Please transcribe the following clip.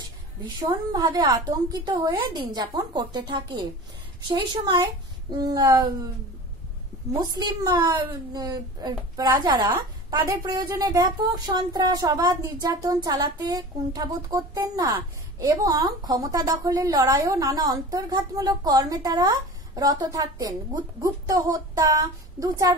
ভীষণভাবে আতঙ্কিত হয়ে দিন যাপন করতে থাকে। সেই সময় মুসলিম রাজারা তাদের প্রয়োজনে ব্যাপক সন্ত্রাস, অবাধ নির্যাতন চালাতে কুণ্ঠাবোধ করতেন না এবং ক্ষমতা দখলের লড়াইও নানা অন্তর্ঘাতমূলক কর্মে তারা রত থাকতেন। গুপ্ত হত্যা, 2-4।